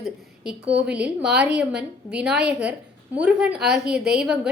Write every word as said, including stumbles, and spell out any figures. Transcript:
இக்கோவிலில் மாரியம்மன், விநாயகர், முருகன் ஆகிய தெய்வங்கள்.